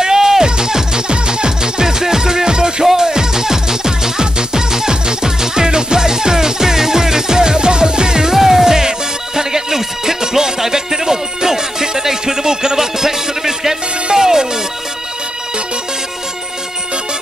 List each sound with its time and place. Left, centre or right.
0.0 s music: centre
8.4 s music: centre